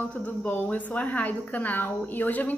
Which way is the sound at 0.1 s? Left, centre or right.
Centre.